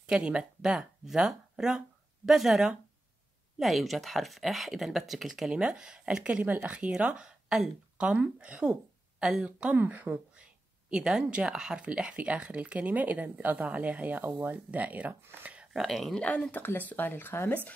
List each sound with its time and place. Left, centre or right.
0.0 s speech: centre
9.8 s speech: right
15.5 s a sound: centre
15.8 s speech: centre
16.3 s speech: centre